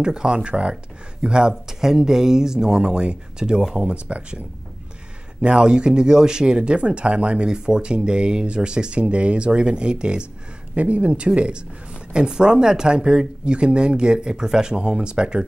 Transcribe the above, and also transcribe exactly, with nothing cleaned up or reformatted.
Under contract, you have ten days normally to do a home inspection. Now, you can negotiate a different timeline, maybe fourteen days or sixteen days or even eight days, maybe even two days. And from that time period, you can then get a professional home inspector.